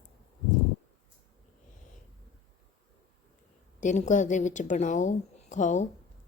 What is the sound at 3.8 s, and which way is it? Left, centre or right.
A woman's voice, left.